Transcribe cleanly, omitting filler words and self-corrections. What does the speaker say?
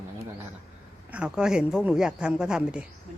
ตั้งแต่แรกอะ เอาก็เห็นพวกหนูอยากทำก็ทำไปดิ